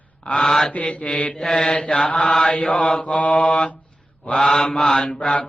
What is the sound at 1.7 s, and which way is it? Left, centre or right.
Mantra, left.